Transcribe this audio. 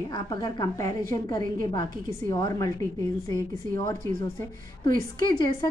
आप अगर कंपैरिजन करेंगे बाकी किसी और मल्टीग्रेन से, किसी और चीज़ों से, तो इसके जैसा।